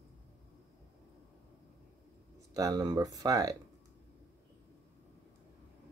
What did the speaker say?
Style number 5.